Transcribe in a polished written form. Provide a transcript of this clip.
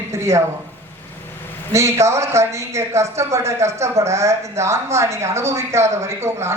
Free ஆகும். நீங்க கஷ்டப்பட கஷ்டப்பட இந்த ஆன்மா நீங்க அனுபவிக்காத வரைக்கும் உங்களை.